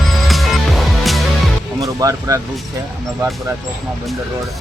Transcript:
અમારું બારપરા ગ્રુપ છે. અમે બારપરા ચોકમાં બંદર રોડ.